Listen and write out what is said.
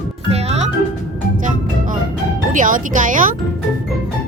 보세요. 자, 우리 어디 가요?